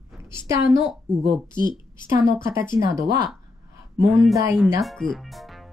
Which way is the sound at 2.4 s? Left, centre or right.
Centre.